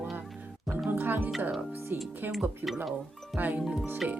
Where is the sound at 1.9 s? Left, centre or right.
Right.